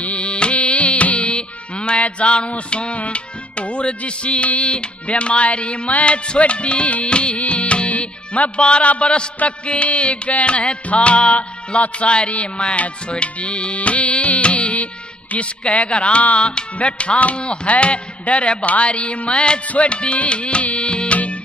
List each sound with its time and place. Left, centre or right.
0.0 s carnatic music: left
1.3 s music: left
2.0 s speech: left
3.0 s music: left
4.6 s speech: left
7.3 s music: left
8.8 s music: left
9.4 s a sound: left
9.9 s speech: left
13.7 s music: left
16.7 s speech: left